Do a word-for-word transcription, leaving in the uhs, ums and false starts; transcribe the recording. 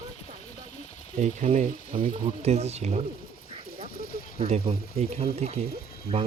এইখানে আমি ঘুরতে এসেছিলাম। দেখুন, এইখান থেকে।